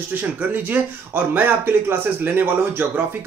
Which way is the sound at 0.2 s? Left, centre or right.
Right.